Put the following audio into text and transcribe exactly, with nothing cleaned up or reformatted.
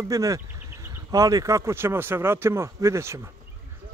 Sudbine, ali kako ćemo se vratimo, vidjet ćemo.